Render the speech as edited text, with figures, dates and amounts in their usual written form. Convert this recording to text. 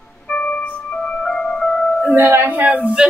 And then I have this.